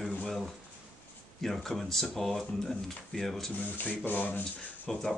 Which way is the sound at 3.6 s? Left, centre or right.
Left.